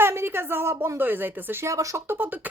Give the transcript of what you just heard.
America যাওয়া বন্ধ হয়ে যাইতেছে, সে আবার শক্ত পদক্ষেপ।